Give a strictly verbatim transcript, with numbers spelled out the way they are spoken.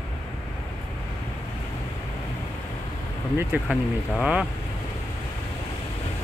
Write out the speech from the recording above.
그 밑에 칸입니다.